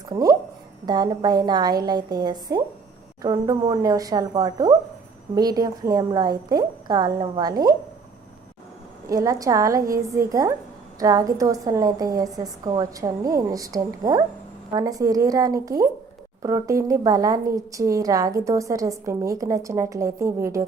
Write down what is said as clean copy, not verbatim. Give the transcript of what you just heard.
దానిపైన ఆయిల్ అయితే వేసి 2-3 నిమిషాల పాటు మీడియం ఫ్లేమ్లో అయితే కాలనివ్వాలి. ఇలా చాలా ఈజీగా రాగి దోశలను అయితే వేసేసుకోవచ్చండి ఇన్స్టెంట్గా. మన శరీరానికి ప్రోటీన్ని, బలాన్ని ఇచ్చే రాగి దోశ రెసిపీ మీకు నచ్చినట్లయితే ఈ వీడియో.